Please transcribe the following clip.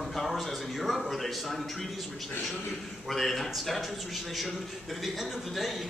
Powers, as in Europe, or they sign treaties which they shouldn't, or they enact statutes which they shouldn't, that at the end of the day, you